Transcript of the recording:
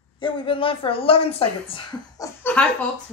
Yeah, we've been live for 11 seconds. Hi, folks.